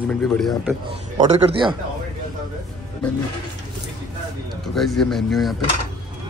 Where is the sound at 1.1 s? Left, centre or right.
Centre.